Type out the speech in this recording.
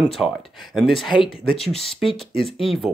Untaught, and this hate that you speak is evil.